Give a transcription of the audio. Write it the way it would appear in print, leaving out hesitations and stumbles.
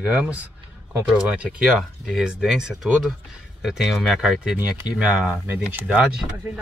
Chegamos, comprovante aqui, ó, de residência, tudo. Eu tenho minha carteirinha aqui, minha identidade.